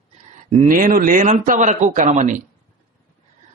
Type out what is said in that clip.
నేను లేనంత వరకు కనమని.